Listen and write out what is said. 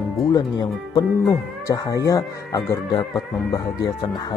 Bulan yang penuh cahaya agar dapat membahagiakan.